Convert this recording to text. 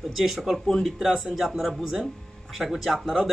তো যে সকল পণ্ডিতরা আছেন যে আপনারা বুঝেন, আশা করছি আপনারাও।